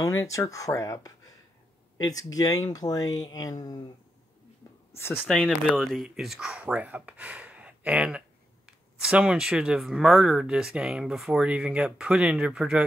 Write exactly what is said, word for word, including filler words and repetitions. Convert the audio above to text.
Components are crap. Its gameplay and sustainability is crap. And someone should have murdered this game before it even got put into production.